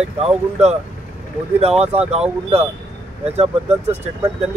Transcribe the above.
गावगुंड, मोदी नावाचा गावगुंड याच्याबद्दलचं स्टेटमेंट त्यांनी.